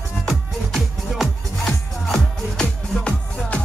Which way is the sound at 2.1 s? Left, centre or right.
Centre.